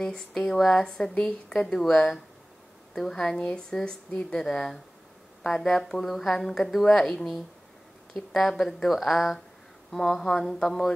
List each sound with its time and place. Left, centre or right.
0.0 s speech: centre
3.3 s speech: left; by 10.9 s centre